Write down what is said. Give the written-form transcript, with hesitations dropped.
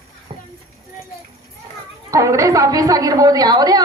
Congress office ಆಗಿರ್ಬೋದು, ಯಾವುದೇ.